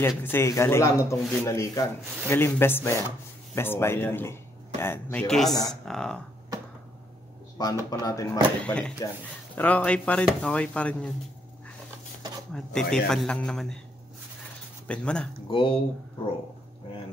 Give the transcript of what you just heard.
Yan, kasi galing, Wala na tong binalikan. Galing Best Buy yan. Best Buy Oh, ayan, binili. Yan, may case. Sira na. Oo. Paano pa natin maibalik yan? Pero okay pa rin yun. Titipan lang naman eh. Open mo na. GoPro. Ayan.